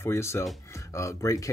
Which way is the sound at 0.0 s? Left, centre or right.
Left.